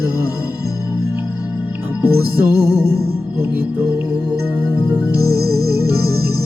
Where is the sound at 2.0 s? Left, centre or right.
Right.